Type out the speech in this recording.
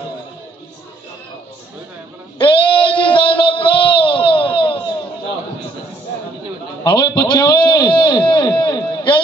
ए जी साईं लोको। ओए पुच्छे ओए।